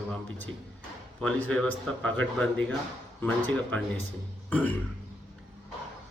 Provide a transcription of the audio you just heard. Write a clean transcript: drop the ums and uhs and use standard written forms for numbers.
పంపించి పోలీస్ వ్యవస్థ పకడ్బందీగా మంచిగా పనిచేసింది.